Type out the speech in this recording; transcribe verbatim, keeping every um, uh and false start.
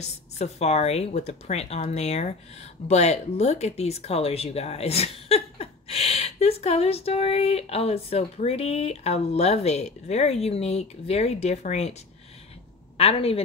Safari with the print on there. But look at these colors, you guys. This color story, oh, it's so pretty. I love it. Very unique, very different. I don't even